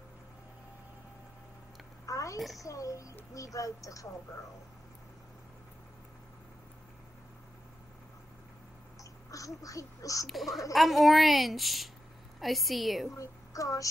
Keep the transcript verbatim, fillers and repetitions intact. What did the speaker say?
I say we vote the tall girl. I don't like this one. I'm orange. I see you. Oh my gosh.